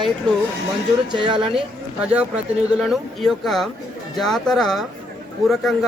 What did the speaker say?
లైట్లు మంజూరు చేయాలని ప్రజాప్రతినిధులను ఈ యొక్క జాతర పూర్వకంగా.